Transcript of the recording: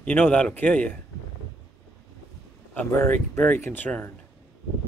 You know that'll kill you. I'm very, very concerned.